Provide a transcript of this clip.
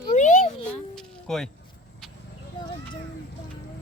কই?